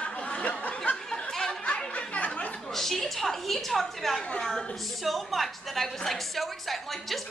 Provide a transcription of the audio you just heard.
And he talked about her so much that I was like so excited. I'm like, just